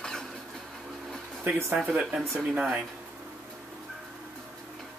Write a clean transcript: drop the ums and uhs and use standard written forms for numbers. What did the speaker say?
I think it's time for that N79.